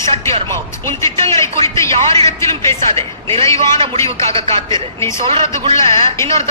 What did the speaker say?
Shut your mouth. உன் திட்டங்களை குறித்து யாரிடத்திலும் பேசாதே. நிறைவான முடிவுக்காக காத்திரு. நீ சொல்றதுக்குள்ள இன்னொருத்தன்.